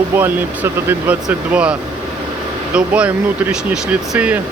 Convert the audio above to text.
Довбальний 5122. Довбаємо внутрішні шліци.